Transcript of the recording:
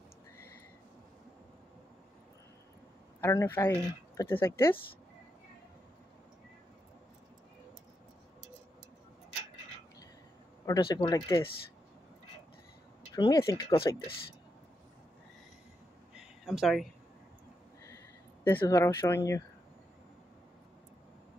I don't know if I put this like this or does it go like this? For me, I think it goes like this. I'm sorry. This is what I was showing you.